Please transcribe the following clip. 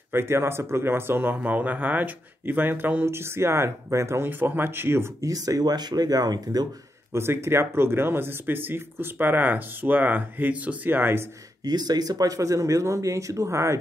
Vai ter a nossa programação normal na rádio e vai entrar um noticiário, vai entrar um informativo. Isso aí eu acho legal, entendeu? Você criar programas específicos para suas redes sociais. E isso aí você pode fazer no mesmo ambiente do rádio.